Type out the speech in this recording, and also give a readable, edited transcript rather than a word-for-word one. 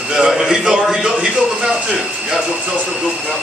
He built the mount too. The guy built the telescope, built the mount.